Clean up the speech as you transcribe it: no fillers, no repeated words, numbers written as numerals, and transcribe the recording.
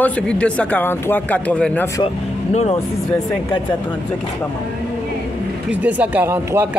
C'est plus 243 89 96 25 430. Qui c'est pas mal. Plus 243.